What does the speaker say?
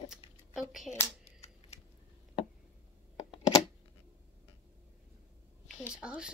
Okay. There's also